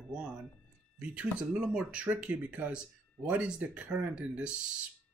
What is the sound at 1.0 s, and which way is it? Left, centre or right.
Speech, right.